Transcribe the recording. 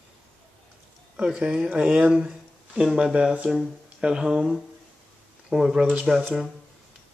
Okay, I am in my bathroom at home, well, my brother's bathroom.